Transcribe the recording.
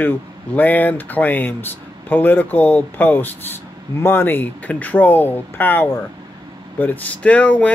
Land claims, political posts, money, control, power. But it still went.